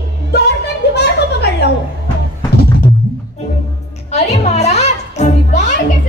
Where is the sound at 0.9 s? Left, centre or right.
Left.